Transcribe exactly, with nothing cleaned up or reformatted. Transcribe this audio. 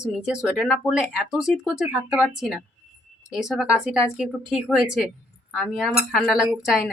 নিচে সোয়েটার না পরলে এত শীত করছে, থাকতে পারছি না। এইসবে কাশিটা আজকে একটু ঠিক হয়েছে। আমি আর আমার ঠান্ডা লাগুক চাই না।